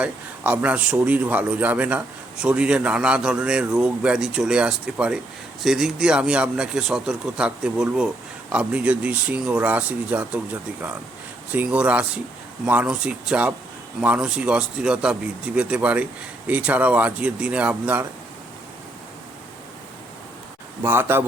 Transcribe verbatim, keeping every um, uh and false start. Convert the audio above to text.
আপনার শরীর ভালো যাবে না, শরীরে নানা ধরনের রোগ ব্যাধি চলে আসতে পারে। সেদিক দিয়ে আমি আপনাকে সতর্ক থাকতে বলবো। আপনি যদি সিংহ রাশির জাতক জাতিকা হন, সিংহ রাশি মানসিক চাপ, মানসিক অস্থিরতা বৃদ্ধি পেতে পারে। এছাড়াও আজকের দিনে আপনার ভাতা।